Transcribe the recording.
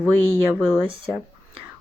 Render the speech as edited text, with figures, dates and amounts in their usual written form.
Виявилося.